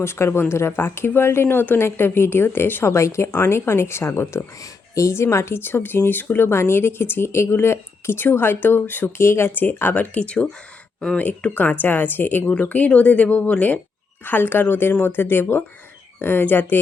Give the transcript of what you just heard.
নমস্কার বন্ধুরা, পাখি ওয়ার্ল্ডের নতুন একটা ভিডিওতে সবাইকে অনেক অনেক স্বাগত। এই যে মাটির সব জিনিসগুলো বানিয়ে রেখেছি, এগুলো কিছু হয়তো শুকিয়ে গেছে, আবার কিছু একটু কাঁচা আছে। এগুলোকেই রোদে দেবো বলে হালকা রোদের মধ্যে দেব, যাতে।